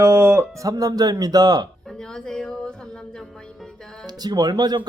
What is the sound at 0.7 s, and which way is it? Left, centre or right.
Speech, right.